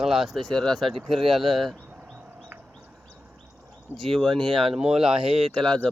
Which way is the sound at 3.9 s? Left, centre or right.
Centre.